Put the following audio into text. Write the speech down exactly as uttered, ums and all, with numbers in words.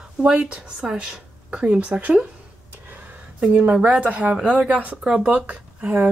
White slash cream section. Then in my reds, I have another Gossip Girl book. I have